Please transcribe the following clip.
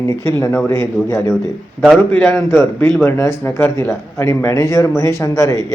निखिल ननवरे हे दोघे आले होते. दारू पिल्यानंतर बिल भरण्यास नकार दिला आणि मॅनेजर महेश अंधारे.